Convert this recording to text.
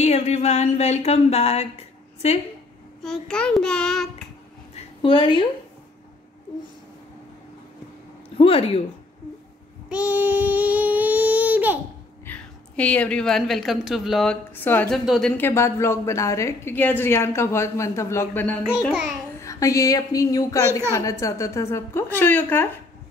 Everyone, welcome back. Say welcome back. Who are you? Who are you? Baby. Hey everyone, welcome to vlog. So आज हम 2 दिन के बाद vlog बना रहे हैं क्योंकि आज रियान का बहुत मन था व्लॉग बनाने का। ये अपनी न्यू कार दिखाना चाहता था सबको। Show your car.